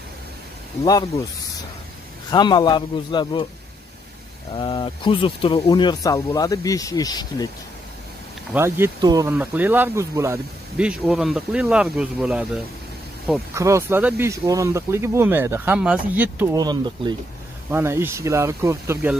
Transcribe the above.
Largus. Hamma Larguslar bu kuzov turi universal bo'ladi, 5 eshiklik va 7 o'rindiqli Largus bo'ladi, 5 o'rindiqli Largus bo'ladi. Xo'p, Crosslarda 5 o'rindiqligi bo'lmaydi, hammasi 7 o'rindiqli. Mana eshiklari ko'rib turgan.